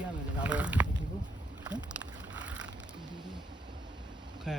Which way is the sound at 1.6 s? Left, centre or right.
Centre.